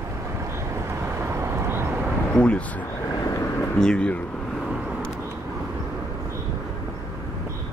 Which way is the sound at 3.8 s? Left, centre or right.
Centre.